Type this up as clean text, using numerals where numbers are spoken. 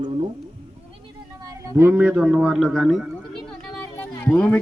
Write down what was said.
భూమి మీద ఉన్నవారిలో కానీ భూమి.